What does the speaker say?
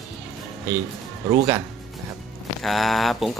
ให้รู้กันนะครับครับผม